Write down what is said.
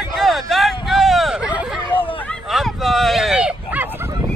Danke, danke! Abseits!